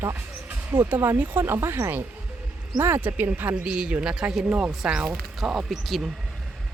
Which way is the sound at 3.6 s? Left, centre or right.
Centre.